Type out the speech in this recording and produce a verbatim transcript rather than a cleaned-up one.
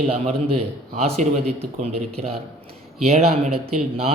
அமர்ந்து ஆசீர்வதித்து கொண்டிருக்கிறார். ஏழாம் இடத்தில்.